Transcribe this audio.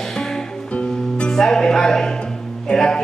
Salve Madre, de la.